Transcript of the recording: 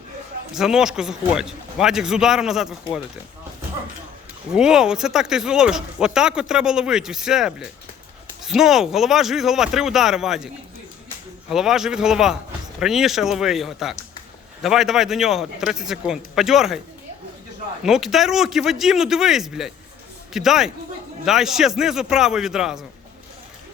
За ножку заходь. Вадік, з ударом назад виходити. Во, оце так ти зловиш. Отак от треба ловити, все, блядь. Знову, голова, живіт, голова. Три удари, Вадік. Голова, живіт, голова. Раніше лови його так. Давай, давай до нього, 30 секунд. Подергай. Ну, кидай руки, Вадим, ну дивись, блядь. Кидай. Дай ще знизу право відразу.